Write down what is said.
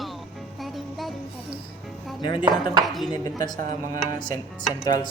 Meron din ata binebenta sa mga central.